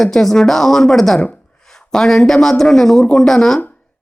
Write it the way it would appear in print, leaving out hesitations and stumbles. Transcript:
చేస్తున్నాడో అవమానపడతారు. వాడంటే మాత్రం నేను ఊరుకుంటానా?